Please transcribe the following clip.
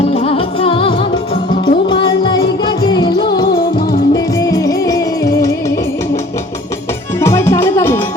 তোমার লাইগা গেল মন রে। সবাই তালে তালে।